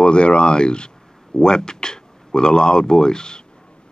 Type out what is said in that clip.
Their eyes, wept with a loud voice.